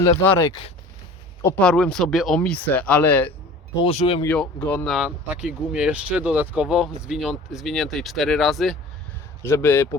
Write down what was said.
Lewarek oparłem sobie o misę, ale położyłem go na takiej gumie jeszcze dodatkowo, zwiniętej 4 razy, żeby po